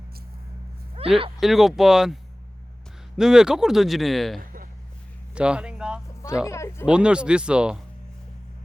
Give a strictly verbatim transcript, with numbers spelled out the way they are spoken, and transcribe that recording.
일, 일곱 번. 너 왜 거꾸로 던지니? 자, 자, 못 넣을 수도 있어.